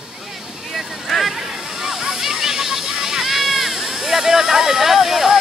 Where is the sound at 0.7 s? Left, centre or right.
Centre.